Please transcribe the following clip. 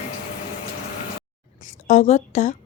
অগত্যা।